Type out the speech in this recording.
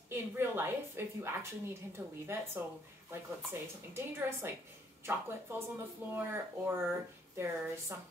In real life, if you actually need him to leave it, so like let's say something dangerous, like chocolate falls on the floor, or there's some